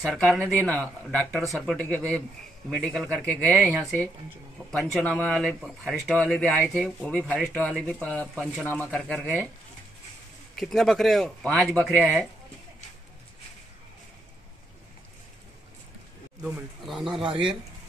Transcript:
सरकार ने दी ना, doctor certificate medical करके गए यहाँ से। पंचनामा वाले, फॉरेस्ट वाले भी आए थे, वो भी फॉरेस्ट वाले भी पंचनामा कर कर गए। कितने बकरे हो? 5 बकरे हैं। 2 मिनट। राणा रावेर.